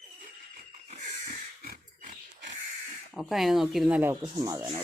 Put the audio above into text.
ഒക്കെ അതിനെ നോക്കിയിരുന്നാലേ അവൾക്ക് സമാധാനം.